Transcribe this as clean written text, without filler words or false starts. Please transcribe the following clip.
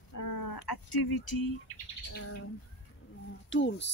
Activity tools.